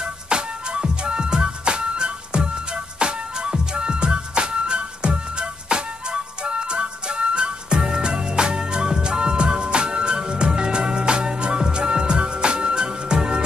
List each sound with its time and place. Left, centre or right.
0.0 s music: right